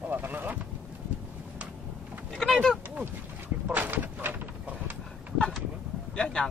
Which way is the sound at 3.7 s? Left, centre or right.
Right.